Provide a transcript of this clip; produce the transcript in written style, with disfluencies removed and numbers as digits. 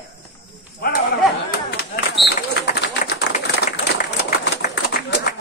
வாடா வாடா.